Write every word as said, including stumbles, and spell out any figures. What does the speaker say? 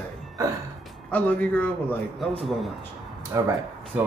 I love you, girl, but like that was a little much. All right. So.